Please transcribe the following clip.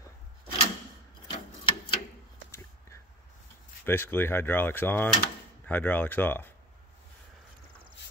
Basically hydraulics on, hydraulics off.